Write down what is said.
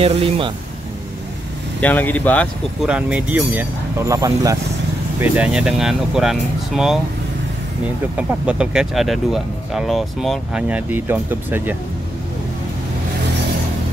5. Yang lagi dibahas ukuran medium ya, atau 18. Bedanya dengan ukuran small, ini untuk tempat bottle catch ada dua nih. Kalau small hanya di down tube saja.